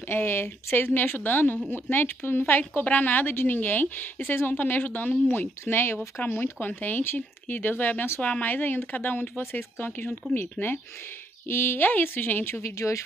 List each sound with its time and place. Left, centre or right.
0.1 s a woman's voice: left
9.4 s speech: left
9.8 s a woman's voice: left
12.7 s speech: left